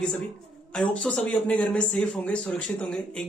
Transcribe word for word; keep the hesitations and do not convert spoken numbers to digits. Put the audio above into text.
सभी I hope so सभी अपने घर में सेफ होंगे, सुरक्षित होंगे। एक।